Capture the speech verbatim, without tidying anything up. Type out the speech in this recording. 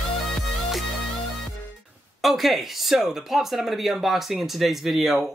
Okay, so the pops that I'm gonna be unboxing in today's video